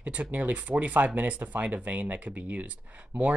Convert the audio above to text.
It took nearly 45 minutes to find a vein that could be used. More